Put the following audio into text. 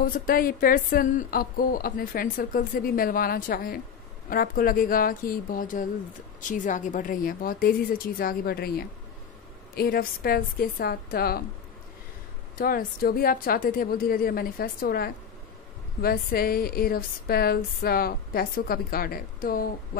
हो सकता है ये पर्सन आपको अपने फ्रेंड सर्कल से भी मिलवाना चाहे और आपको लगेगा कि बहुत जल्द चीज़ें आगे बढ़ रही हैं, बहुत तेज़ी से चीज़ें आगे बढ़ रही हैं। Eight of spells के साथ टॉरस, जो भी आप चाहते थे वो धीरे धीरे मैनिफेस्ट हो रहा है। वैसे eight of spells पैसों का भी कार्ड है, तो।